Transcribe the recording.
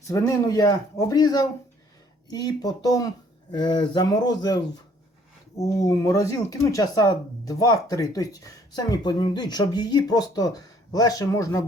Свинину я обрізав і потім заморозив у морозилці, ну, часа 2-3, тобто самі подумають, щоб її просто легше можна.